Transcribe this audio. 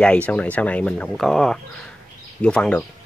Dày sau này mình không có vô phân được.